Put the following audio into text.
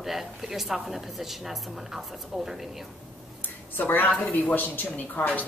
To put yourself in a position as someone else that's older than you. So we're not going to be washing too many cars.